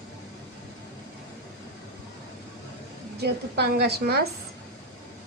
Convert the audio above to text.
যেহেতু পাঙ্গাস মাছ।